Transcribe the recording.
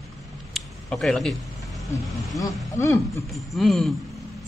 Oke, lagi.